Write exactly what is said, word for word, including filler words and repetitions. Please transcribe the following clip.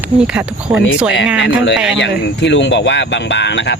นี่ค่ะทุกคน อันนี้ สวยงามทั้ง แตกแน่นหมดเลย แปลงเลย นะอย่างที่ลุงบอกว่าบางๆนะครับ